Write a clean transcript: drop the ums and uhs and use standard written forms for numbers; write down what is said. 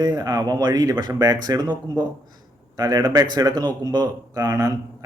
ആവാൻ വഴിയില്ല. പക്ഷെ ബാക്ക് സൈഡ് നോക്കുമ്പോൾ, തലയുടെ ബാക്ക് സൈഡൊക്കെ നോക്കുമ്പോൾ കാണാൻ.